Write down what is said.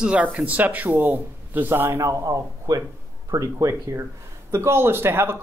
This is our conceptual design. I'll quit pretty quick here. The goal is to have a